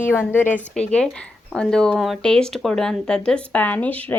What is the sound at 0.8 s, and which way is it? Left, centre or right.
Speech, centre.